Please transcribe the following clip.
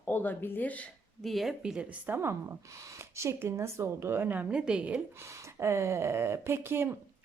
Olabilir diyebiliriz, tamam mı? Şeklin nasıl olduğu önemli değil. Peki.